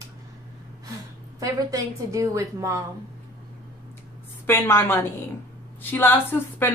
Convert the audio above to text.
Favorite thing to do with mom? Spend my money. She loves to spend.